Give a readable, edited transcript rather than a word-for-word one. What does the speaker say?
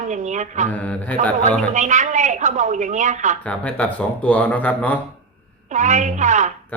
อย่างเงี้ยค่ะ ให้ตัดเอา เขาบอกว่าอยู่ในนั้นแหละเขาบอกอย่างเงี้ยค่ะ ครับให้ตัดสองตัวเอาเนาะครับเนาะ ใช่ค่ะ